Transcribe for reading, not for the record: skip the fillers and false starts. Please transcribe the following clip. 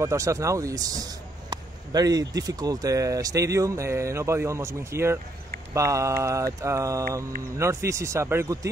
About ourselves now, this very difficult stadium. Nobody almost win here, but Northeast is a very good team.